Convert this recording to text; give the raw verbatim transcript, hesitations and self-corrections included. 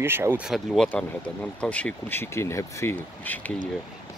عاود في هذا الوطن هذا، ما نبقاوش كلشي كينهب فيه، كلشي كي.